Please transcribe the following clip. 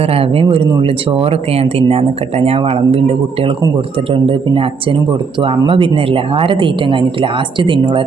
റവയും ഒരു നുള്ളു ചോറൊക്കെ ഞാൻ തിന്നാൻ നിൽക്കട്ടെ. ഞാൻ വിളമ്പിണ്ട്, കുട്ടികൾക്കും കൊടുത്തിട്ടുണ്ട്, പിന്നെ അച്ഛനും കൊടുത്തു. അമ്മ പിന്നെ എല്ലാവരും തീറ്റം കഴിഞ്ഞിട്ട് ലാസ്റ്റ് തിന്നുള്ളൂ.